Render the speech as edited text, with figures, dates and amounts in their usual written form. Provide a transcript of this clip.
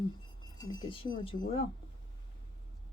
이렇게 심어주고요.